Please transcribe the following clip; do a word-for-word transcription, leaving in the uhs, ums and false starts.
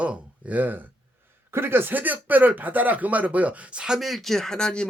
예. 그러니까 새벽별을 받아라 그 말은 뭐예요? 삼위일체 하나님.